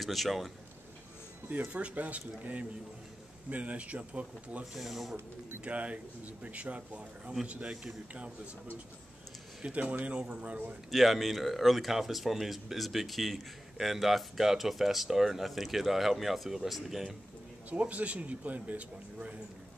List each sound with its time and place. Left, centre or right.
0.0 s speech: centre
1.7 s speech: right
4.7 s speech: centre
5.6 s speech: right
9.6 s speech: right
10.9 s speech: centre
17.6 s speech: right